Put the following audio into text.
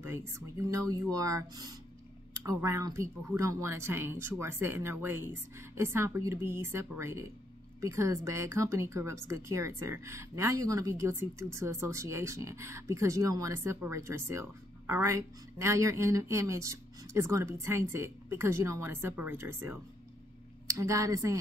Bates, when you know you are around people who don't want to change, who are set in their ways, it's time for you to be separated, because bad company corrupts good character. Now you're going to be guilty due to association because you don't want to separate yourself. All right. Now your image is going to be tainted because you don't want to separate yourself. And God is saying,